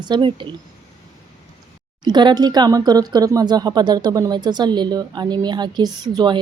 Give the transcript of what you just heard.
असं भेटेल. घरातली कामं करत करत माझा हा पदार्थ बनवायचा चाललेलं आणि मी हा किस जो आहे.